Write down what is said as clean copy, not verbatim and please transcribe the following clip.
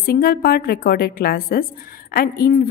Single part recorded classes and in.